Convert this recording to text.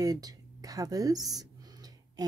Covers.